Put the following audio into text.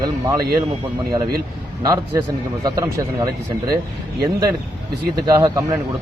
மாலை 7:30 மணி அளவில் நார்த் ஸ்டேஷனுக்கு, சத்திரம் ஸ்டேஷனுக்கு அழைத்து சென்று எந்த விஷயத்துக்காக கம்ப்ளைண்ட்.